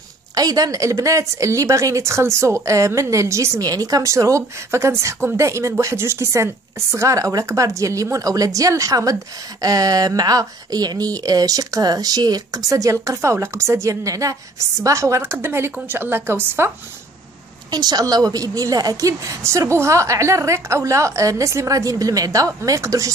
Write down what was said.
أيضا البنات اللي باغيين يتخلصوا من الجسم يعني كمشروب، فكنصحكم دائما بواحد جوج كيسان صغار اولا كبار ديال الليمون اولا ديال الحامض، مع يعني شي قبصه ديال القرفه ولا قبصه ديال النعناع في الصباح، وغنقدمها لكم ان شاء الله كوصفه ان شاء الله وبإذن الله. أكيد تشربوها على الريق اولا الناس اللي مرضين بالمعدة ما يقدروش.